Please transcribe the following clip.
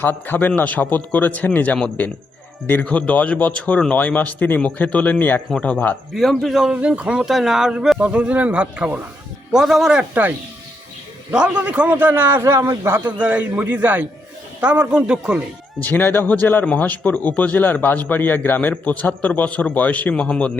ভাত খাবেন না শপথ করেছেন নিজামুদ্দিন। দীর্ঘ 10 বছর 9 মাস তিনি মুখে তোলেননি এক মুঠো ভাত। বিএনপি যতদিন ক্ষমতায় না আসবে ততদিন আমি ভাত খাবো না। পথ আমার একটাই, দল যদি ক্ষমতায় না আসে আমি ভাতের দ্বারাই মরি যাই, তা আমার কোনো দুঃখ নেই। ঝিনাইদহ জেলার মহেশপুর উপজেলার বাঁশবাড়িয়া গ্রামের 75 বছর বয়সী মোহাম্মদ।